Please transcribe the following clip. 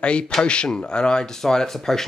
A potion, and I decide it's a potion.